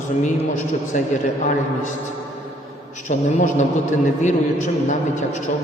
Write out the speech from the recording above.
Розуміємо, що це є реальність, що не можна бути невіруючим, навіть якщо